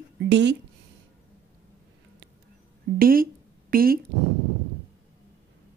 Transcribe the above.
D D P.